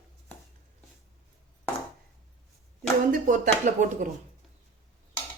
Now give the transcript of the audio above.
இதை வந்து இப்போ ஒரு தட்டில் போட்டுக்கிறோம்.